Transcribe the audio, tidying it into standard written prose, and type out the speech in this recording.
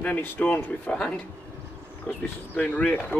Any stones we find, because this has been raked.